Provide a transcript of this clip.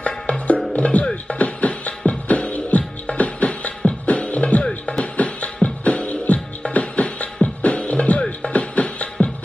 (no speech)